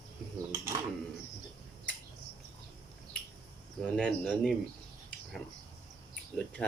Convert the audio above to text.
เนื้อแน่นเนื้อนิ่ม ครับ รสชาติ